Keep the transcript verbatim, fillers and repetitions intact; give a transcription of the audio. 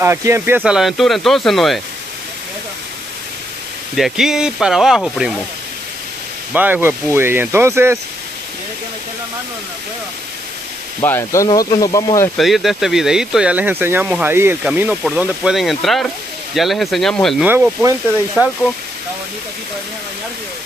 Aquí empieza la aventura entonces, ¿no es? De aquí para abajo, primo. Va, hijo de puya. Y entonces... Tiene que meter la mano en la cueva. Va, entonces nosotros nos vamos a despedir de este videíto. Ya les enseñamos ahí el camino por donde pueden entrar. Ya les enseñamos el nuevo puente de Izalco. Está bonito aquí para venir a bañarse.